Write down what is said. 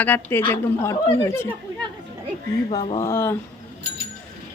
Agar তেজ একদম ভরপুর হয়েছে। বাবা।